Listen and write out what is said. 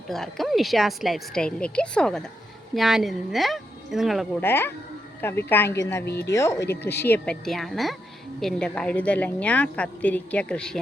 കൂട്ടുകാർക്കും നിഷാസ് ലൈഫ് സ്റ്റൈലിലേക്ക് സ്വാഗതം. ഞാനിന്ന് നിങ്ങളുടെ കൂടെ കാണിക്കുന്ന വീഡിയോ ഒരു കൃഷിയെ പറ്റിയാണ്. എന്റെ വഴുതലങ്ങ കത്തിരിക്ക കൃഷി.